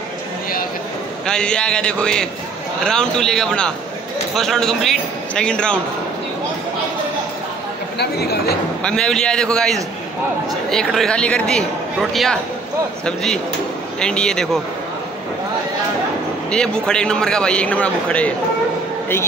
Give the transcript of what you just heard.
Guys ये आ गया देखो, ये राउंड 2 लेगा अपना। First round complete, second round अपना भी दिखा दे। भाई मैं भी लिया देखो गाइस, एक कटोरी खाली कर दी, रोटियां सब्जी एंड ये देखो ये भूखड़ एक नंबर का भाई, एक नंबर का भूखड़ है ये। एक।